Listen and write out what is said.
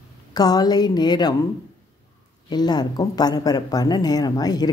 காலை நேரம் எல்லாருக்கும் பரபரப்பான நேரமாக.